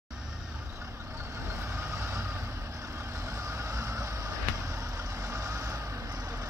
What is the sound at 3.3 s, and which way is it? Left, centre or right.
Vehicle, right.